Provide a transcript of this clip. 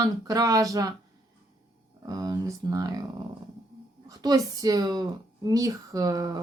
Кража, не знаю, хтось міг.